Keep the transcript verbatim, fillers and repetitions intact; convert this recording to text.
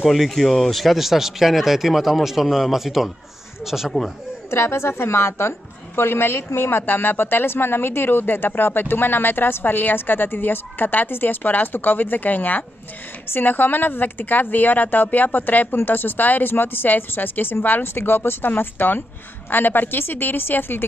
Λύκειο Σιάτιστας, ποια είναι τα αιτήματα όμως των μαθητών; Σας ακούμε. Τράπεζα θεμάτων, πολυμελή τμήματα με αποτέλεσμα να μην τηρούνται τα προαπαιτούμενα μέτρα ασφαλείας κατά, τη διασ... κατά της διασποράς του κόβιντ δεκαεννιά, συνεχόμενα διδακτικά δίωρα τα οποία αποτρέπουν το σωστό αερισμό της αίθουσας και συμβάλλουν στην κόπωση των μαθητών, ανεπαρκή συντήρηση αθλητικών.